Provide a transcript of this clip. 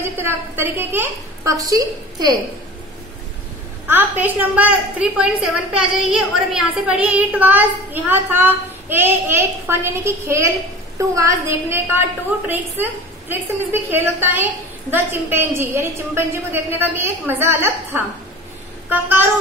अजीब तरीके के पक्षी थे। आप पेज नंबर 3.7 पे आ जाइए और अब यहाँ से पढ़िए। It was, यह था, ए एक फन यानी कि खेल, टू वाज देखने का, to tricks, tricks means भी खेल होता है, the chimpanzee यानी चिंपैंजी को देखने का भी एक मजा अलग था। कंगारू।